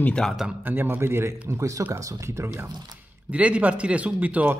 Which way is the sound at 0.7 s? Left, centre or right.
Right.